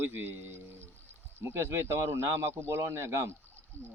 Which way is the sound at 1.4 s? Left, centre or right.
Right.